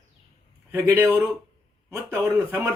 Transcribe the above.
ಹೆಗಡೆಯವರು ಮತ್ತು ಅವರನ್ನು.